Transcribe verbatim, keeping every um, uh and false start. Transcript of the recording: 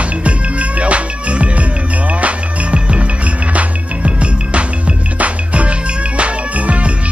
(no speech)